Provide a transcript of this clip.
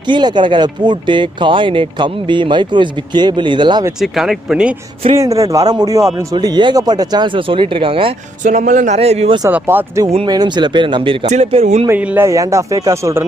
கீழே கிடக்கிற பூட்டு, காயினு, கம்பி, micro USB cable இதெல்லாம் வச்சு கனெக்ட் பண்ணி ஃப்ரீ இன்டர்நெட் வர முடியும் அப்படின்னு சொல்லிட்டு ஏகப்பட்ட சேனல்ஸில் சொல்லிட்டு இருக்காங்க. ஸோ நம்மள நிறைய வியூவர்ஸ் அதை பார்த்துட்டு உண்மையிலும் சில பேர் நம்பியிருக்காங்க. சில பேர் உண்மை இல்லை, ஏன்டா ஃபேக்காக சொல்கிறேன்னு.